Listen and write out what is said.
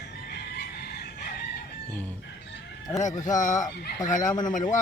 Ano ako sa paghalaman na maluwag.